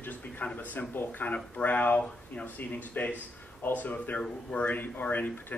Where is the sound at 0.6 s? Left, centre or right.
Left.